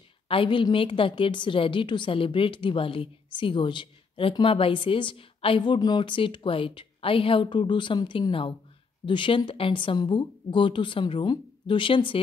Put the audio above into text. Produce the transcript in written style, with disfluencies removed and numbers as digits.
I will make the kids ready to celebrate Diwali. She goes. Rakhmabai says, I would not sit quiet. I have to do something now. Dushyant and Sambhu go to some room. Dushyant says,